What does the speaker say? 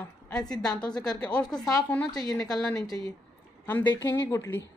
ऐसी दांतों से करके, और उसको साफ होना चाहिए, निकलना नहीं चाहिए। हम देखेंगे गुठली।